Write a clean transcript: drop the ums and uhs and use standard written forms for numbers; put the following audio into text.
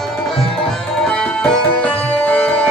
(no speech)